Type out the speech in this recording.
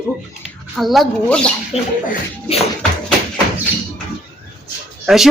আল্লাহ গো।